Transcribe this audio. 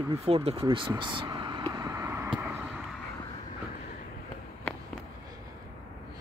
Before the Christmas.